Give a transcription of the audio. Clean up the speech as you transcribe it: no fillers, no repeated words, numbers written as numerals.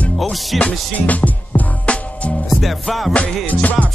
Oh shit machine. It's that vibe right here. Drop.